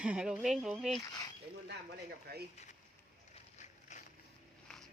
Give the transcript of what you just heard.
ลงเร่งลงเร่ง ไอ้นุ่นน้ำมาเล่นกับใคร